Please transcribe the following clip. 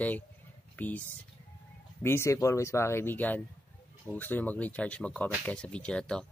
Day. Peace. Be safe always, mga kaibigan. Kung gusto nyo mag-recharge, mag-comment kayo sa video na to.